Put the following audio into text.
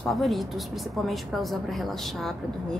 Favoritos, principalmente pra usar pra relaxar, pra dormir.